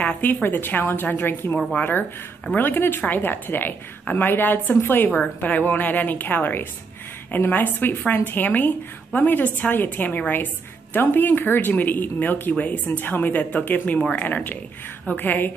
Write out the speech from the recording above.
Kathy for the challenge on drinking more water. I'm really gonna try that today. I might add some flavor, but I won't add any calories. And to my sweet friend Tammy, let me just tell you, Tammy Rice, don't be encouraging me to eat Milky Ways and tell me that they'll give me more energy, okay?